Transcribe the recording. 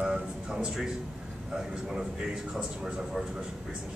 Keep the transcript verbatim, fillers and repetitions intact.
Um, from Thomas Street. Uh, he was one of eight customers I've worked with recently.